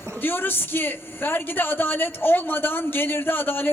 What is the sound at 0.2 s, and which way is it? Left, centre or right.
A man's voice, left.